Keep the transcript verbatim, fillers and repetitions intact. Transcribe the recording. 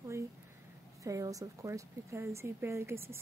Fails, of course, because he barely gets to